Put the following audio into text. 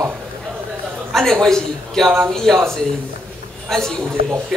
咱的会是行人以后是，咱是有一个目标。